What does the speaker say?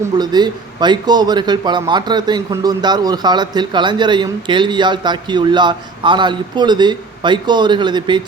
பொழுது வைகோ அவர்கள் பல மாற்றத்தையும் கொண்டு வந்தார். ஒரு காலத்தில் கலைஞரையும் கேள்வியால் தாக்கியுள்ளார். ஆனால் இப்பொழுது வைகோ அவர்களது பேச்சு.